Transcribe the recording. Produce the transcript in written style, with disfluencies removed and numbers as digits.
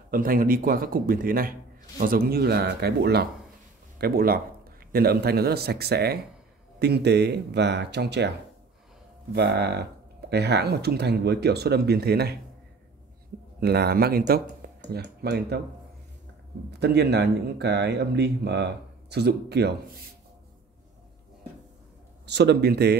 Âm thanh nó đi qua các cục biến thế này, nó giống như là cái bộ lọc, nên là âm thanh nó rất là sạch sẽ, tinh tế và trong trẻo. Và cái hãng mà trung thành với kiểu xuất âm biến thế này là McIntosh nha, McIntosh. Tất nhiên là những cái âm ly mà sử dụng kiểu xuất âm biến thế.